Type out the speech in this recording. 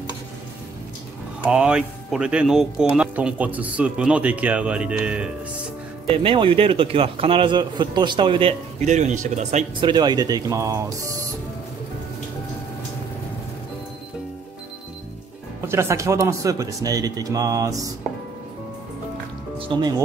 はい、これで濃厚な豚骨スープの出来上がりです。麺を茹でるときは必ず沸騰したお湯で茹でるようにしてください。それでは茹でていきます。こちら先ほどのスープですね、入れていきます。一度麺を